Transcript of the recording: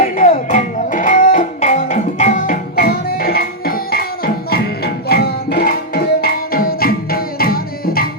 (no speech)